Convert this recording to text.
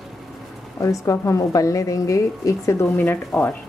और इसको अब हम उबलने देंगे 1 से 2 मिनट और।